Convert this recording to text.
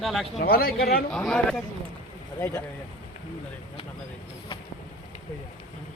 రవాణా ఇక్కడ రాను.